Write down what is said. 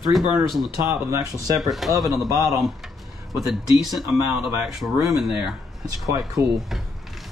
Three burners on the top with an actual separate oven on the bottom with a decent amount of actual room in there. It's quite cool.